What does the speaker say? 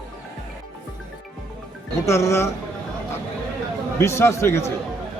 ভোটাররা বিশ্বাস রেখেছে।